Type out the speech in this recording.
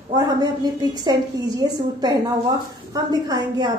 और हमें अपनी पिक सेंड कीजिए सूट पहना हुआ, हम दिखाएंगे।